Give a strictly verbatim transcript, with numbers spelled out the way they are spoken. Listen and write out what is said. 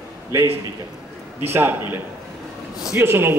Lesbica, disabile. Io sono